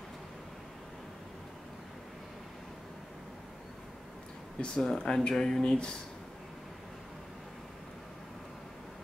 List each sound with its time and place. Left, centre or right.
4.7 s speech: centre